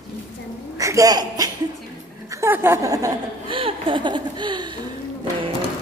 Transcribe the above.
크게! 네.